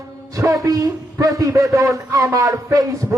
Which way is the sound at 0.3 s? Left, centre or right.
Right.